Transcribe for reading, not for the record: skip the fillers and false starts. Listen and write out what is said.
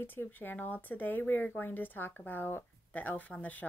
YouTube channel. Today we are going to talk about the Elf on the Shelf.